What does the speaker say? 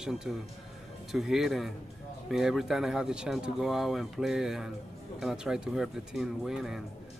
To hit, and I mean, every time I have the chance to go out and play and kind of try to help the team win, and.